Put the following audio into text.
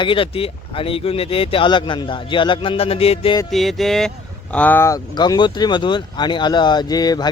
भागीरथी आणि इकडून येते ते अलकनंदा. जी अलकनंदा नदी येते ती येते गंगोत्रीमधून आणि जे.